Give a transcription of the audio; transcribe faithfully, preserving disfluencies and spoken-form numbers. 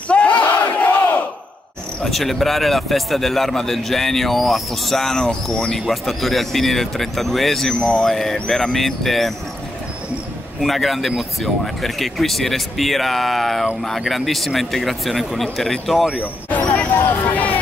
A celebrare la festa dell'Arma del Genio a Fossano con i guastatori alpini del trentaduesimo è veramente una grande emozione, perché qui si respira una grandissima integrazione con il territorio.